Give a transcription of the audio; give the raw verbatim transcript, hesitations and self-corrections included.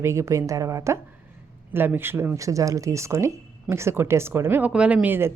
వేగిపోయిన తర్వాత ఇలా మిక్సీలో మిక్సీ జార్లు తీసుకొని మిక్సీ కొట్టేసుకోవడమే. ఒకవేళ మీ.